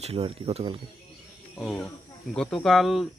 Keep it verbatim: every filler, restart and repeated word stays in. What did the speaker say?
ছিল আর কি গতকালকে? ও, গতকাল।